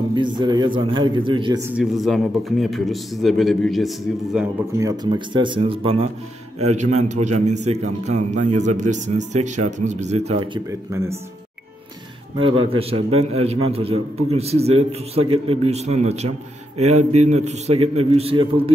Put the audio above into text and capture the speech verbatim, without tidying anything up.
Bizlere yazan herkese ücretsiz yıldızname bakımı yapıyoruz. Siz de böyle bir ücretsiz yıldızname bakımı yaptırmak isterseniz bana Ercüment Hocam Instagram kanalından yazabilirsiniz. Tek şartımız bizi takip etmeniz. Merhaba arkadaşlar, ben Ercüment Hoca. Bugün sizlere tutsak etme büyüsünü anlatacağım. Eğer birine tutsak etme büyüsü yapıldı